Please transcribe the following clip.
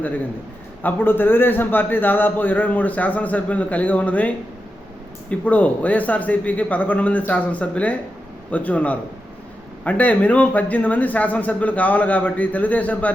జరిగింది. అప్పుడు తెలుగుదేశం పార్టీ దాదాపు 23 శాసనసభ్యులను కలిగి ఉన్నది. ఇప్పుడు వైఎస్ఆర్సీపీకి 11 మంది శాసనసభ్యులే వచ్చి ఉన్నారు. అంటే మినిమం 18 మంది శాసనసభ్యులు కావాలి కాబట్టి తెలుగుదేశం పార్టీ.